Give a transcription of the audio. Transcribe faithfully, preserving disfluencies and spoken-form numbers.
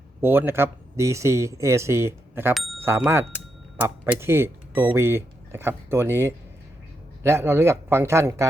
โวลต์นะครับ DC AC นะครับ สามารถปรับไปที่ตัว V นะครับ ตัวนี้ และเราเลือกฟังก์ชันการ